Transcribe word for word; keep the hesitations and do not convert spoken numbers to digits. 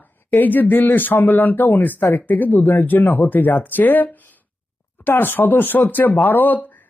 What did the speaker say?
এই যে দিল্লির সম্মেলনটা উনিশ তারিখ থেকে দুদিনের জন্য হতে যাচ্ছে, তার সদস্য হচ্ছে ভারত।